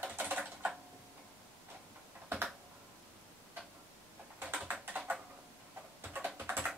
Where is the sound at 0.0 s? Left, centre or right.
Right.